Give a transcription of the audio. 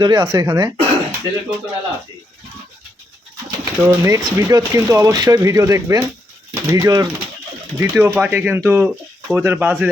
আছে এখানে। ছেলের কবুতর মেলা আছে। তো নেক্সট ভিডিও কিন্তু অবশ্যই ভিডিও দেখবেন। ভিডিওর দ্বিতীয় পার্টে কিন্তু কবুতরের বাজি।